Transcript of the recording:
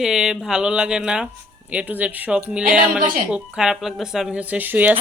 ভালো লাগে না, A to Z সব মিলে মানে খুব খারাপ লাগতেছে। আমি হচ্ছে শুয়ে।